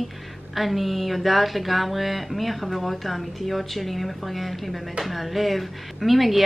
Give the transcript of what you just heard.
אני יודעת לגמרי מי החברות האמיתיות שלי, מי מפרגנת לי באמת מהלב, מי מגיעה.